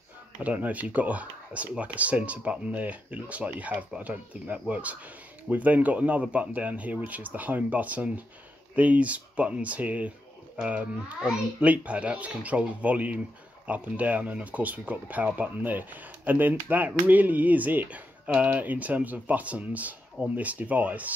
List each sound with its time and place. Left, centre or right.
0.4 s speech: right